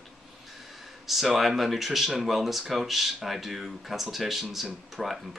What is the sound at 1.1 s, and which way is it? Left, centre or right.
Speech, centre.